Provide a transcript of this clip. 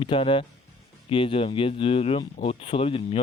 Bir tane gezdiriyorum, gezdiriyorum. Otis olabilir mi? Yok.